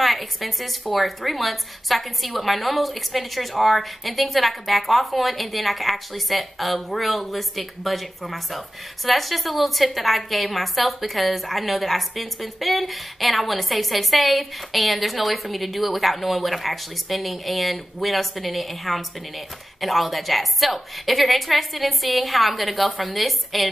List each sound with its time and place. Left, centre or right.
0.0 s a woman's voice: centre